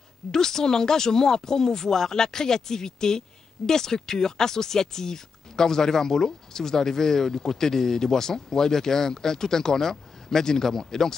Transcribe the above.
D'où son engagement à promouvoir la créativité des structures associatives. Quand vous arrivez à Mbolo, si vous arrivez du côté des boissons, vous voyez bien qu'il y a tout un corner made in Gabon. Et donc